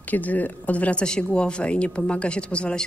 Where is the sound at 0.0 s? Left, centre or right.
Centre.